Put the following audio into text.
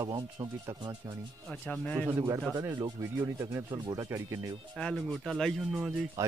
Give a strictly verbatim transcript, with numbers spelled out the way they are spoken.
अवाम तुसां की तकना चाहनी। अच्छा, मैं तुसां ते बगैर पता नहीं लोग वीडियो नहीं तकने, तुस लंगोटा चाड़ी किन्ने हो। ए लंगोटा लाई छुड़ना जी।